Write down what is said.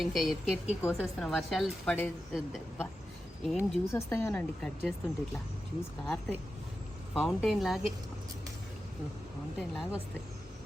ఇంకా ఎతికి ఎతికి కోసేస్తున్నా. వర్షాలు పడే ఏం జ్యూస్ వస్తాయోనండి కట్ చేస్తుంటే ఇట్లా జ్యూస్ కారుతాయి, ఫౌంటైన్ లాగే, ఫౌంటైన్ లాగా వస్తాయి.